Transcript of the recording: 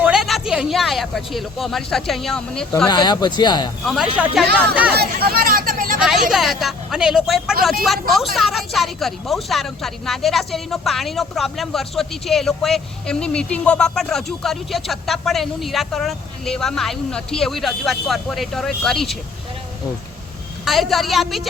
જોડે નથી, અહીંયા આવ્યા પછી એ લોકો અમારી સાથે અહીંયા અમને તમે આયા પછી આયા? અમારી સાથે અહીંયા હતા, આવી ગયા હતા અને એ લોકોએ પણ રજૂઆત બહુ સારામાં સારી કરી, બહુ સારામાં સારી. નાંદેરા શેરીનો પાણીનો પ્રોબ્લેમ વર્ષોથી છે, એ લોકોએ એમની મિટિંગોમાં પણ રજૂ કર્યું છે, છતાં પણ એનું નિરાકરણ લેવામાં આવ્યું નથી એવી રજૂઆત કોર્પોરેટરોએ કરી છે. ઓકે. બાંયધરી આપી છે.